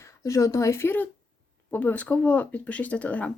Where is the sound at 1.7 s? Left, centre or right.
Left.